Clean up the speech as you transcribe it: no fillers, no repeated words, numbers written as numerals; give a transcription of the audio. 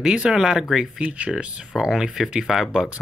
These are a lot of great features for only 55 bucks.